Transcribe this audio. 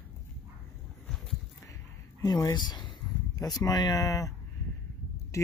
Anyways, that's my